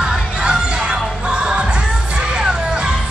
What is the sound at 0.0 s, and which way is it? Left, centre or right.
Music, centre.